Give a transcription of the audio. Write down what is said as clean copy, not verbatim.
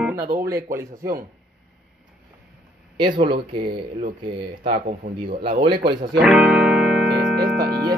Una doble ecualización. Eso es lo que estaba confundido. La doble ecualización, que es esta y